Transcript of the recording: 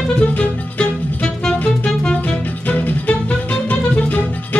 (no speech)